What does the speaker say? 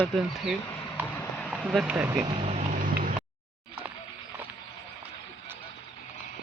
ಅಂತ ಹೇಳಿ ಬರ್ತಾ ಇದ್ದೀನಿ.